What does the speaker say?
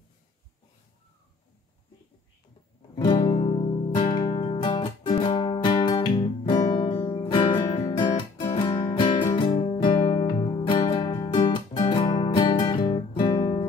(no speech)